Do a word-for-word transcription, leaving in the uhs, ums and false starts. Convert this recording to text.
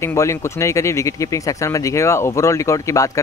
Bowling कुछ नहीं करी, wicket keeping section में दिखेगा। ओवरऑल रिकॉर्ड की बात करें।